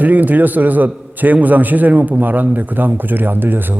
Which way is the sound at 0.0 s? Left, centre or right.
Right.